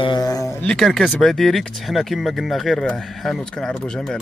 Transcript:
اللي كان كاسبها direct. حنا كما قلنا غير حانوت كنعرضوا جميع.